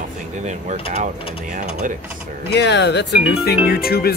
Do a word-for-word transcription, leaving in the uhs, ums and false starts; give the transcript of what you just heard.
Thing didn't work out in the analytics. Or... Yeah, that's a new thing YouTube is.